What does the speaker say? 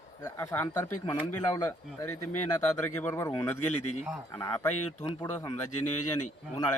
असं आंतरपीक म्हणून बी लावलं तरी ते मेहनत अद्रकी बरोबर होऊनच गेली तिची. आणि आता इथून पुढं समजा जे नियोजन आहे उन्हाळ्या.